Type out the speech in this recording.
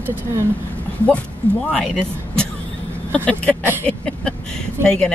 To turn. What? Why this? Okay. There you go.